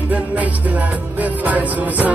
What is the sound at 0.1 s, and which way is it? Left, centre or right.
Music, right.